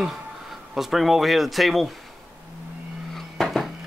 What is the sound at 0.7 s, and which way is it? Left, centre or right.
Speech, centre.